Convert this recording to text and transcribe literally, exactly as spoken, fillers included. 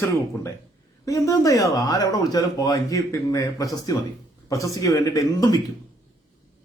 കൊടുക്കണ്ടേ? എന്തും തയ്യാറാ, ആരെവിടെ വിളിച്ചാലും പോകാം, എനിക്ക് പിന്നെ പ്രശസ്തി മതി. പ്രശസ്തിക്ക് വേണ്ടിയിട്ട് എന്തും വിൽക്കും.